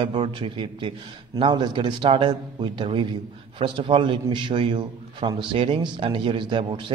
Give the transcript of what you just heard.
Joyboard 350. Now let's get started with the review. First of all, let me show you from the settings, and here is the about.